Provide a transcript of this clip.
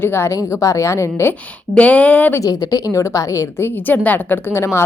ഒരു കാര്യം എനിക്ക് പറയാനുണ്ട്, ദയവ് ചെയ്തിട്ട് എന്നോട് പറയരുത്. ഇജ്ജെന്താ ഇടക്കിടക്ക് ഇങ്ങനെ.